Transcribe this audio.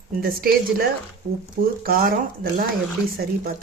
இந்த ஸ்டேஜில் உப்பு, காரம் இதெல்லாம் எப்படி சரி பார்த்து.